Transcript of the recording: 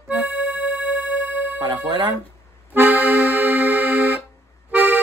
Para afuera.